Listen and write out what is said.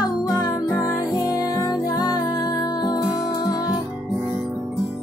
Wipe my hand out.